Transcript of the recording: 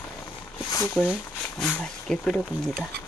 쑥국을 맛있게 끓여봅니다.